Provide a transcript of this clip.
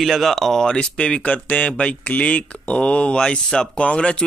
लगा और इस पे भी करते हैं भाई क्लिक। ओ भाई साहब कॉन्ग्रेचुलेशन।